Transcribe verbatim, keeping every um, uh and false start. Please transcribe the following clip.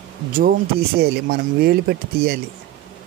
Zoom తీసేయాలి, మనం వేలు పెట్టి తీయాలి.